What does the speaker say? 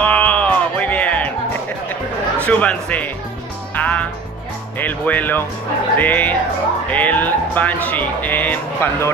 Oh, muy bien. Súbanse a el vuelo de el Banshee en Pandora.